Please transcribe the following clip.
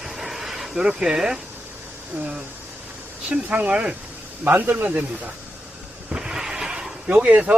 이렇게 침상을 만들면 됩니다. 여기에서.